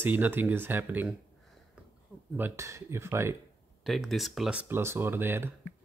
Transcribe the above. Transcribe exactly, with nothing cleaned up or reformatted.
See, nothing is happening. But if I take this plus plus over there.